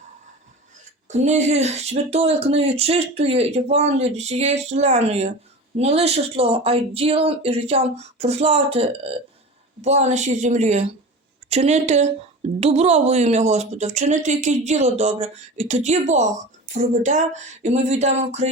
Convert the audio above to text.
Книги святої, книги чистої Євангелії до всієї вселеної. Не лише словом, а й ділом і життям прославити Бога на цій землі. Вчинити добро во ім'я Господа, вчинити якесь діло добре. І тоді Бог проведе, і ми війдемо в країну.